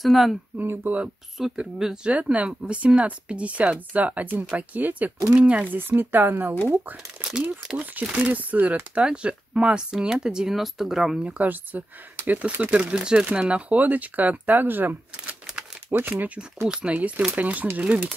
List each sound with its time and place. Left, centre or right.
0.0 s speech: centre
0.6 s speech: right
1.6 s speech: centre
2.0 s speech: right
5.8 s speech: right; by 11.1 s centre
11.2 s speech: right
12.9 s speech: centre; by 16.3 s right
16.6 s speech: centre